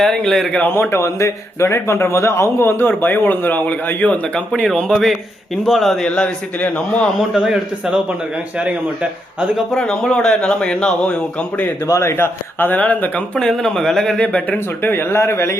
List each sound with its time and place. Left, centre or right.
0.0 s speech: centre
0.6 s a man's voice: left
4.7 s speech: centre
6.1 s a man's voice: centre
7.3 s a man's voice: centre
9.7 s speech: centre
11.9 s speech: left
13.5 s speech: centre
14.2 s speech: left
15.1 s a man's voice: left